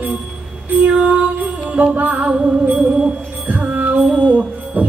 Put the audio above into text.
ย่องเบาๆเข้า